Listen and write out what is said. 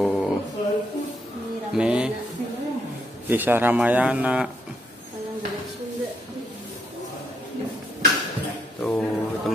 Ini kisah Ramayana. Tuh.